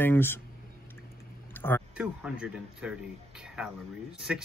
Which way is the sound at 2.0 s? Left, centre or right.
Centre.